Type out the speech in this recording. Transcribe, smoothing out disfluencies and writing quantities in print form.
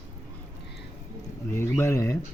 একবারে।